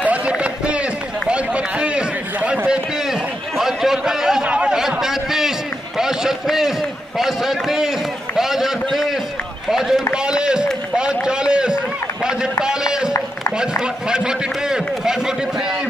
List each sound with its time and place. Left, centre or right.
0.0 s run: centre
3.1 s a sound: centre
5.9 s run: centre
7.2 s a man's voice: centre
8.4 s run: centre
9.7 s speech: centre
10.1 s run: centre
13.6 s speech: centre